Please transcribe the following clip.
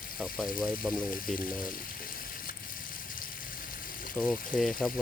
เอาไปไว้บำรุงดินนะครับ โอเคครับ